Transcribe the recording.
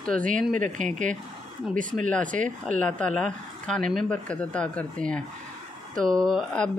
तो ज़हन में रखें कि बिस्मिल्लाह से अल्लाह ताला खाने में बरकत अता करते हैं। तो अब।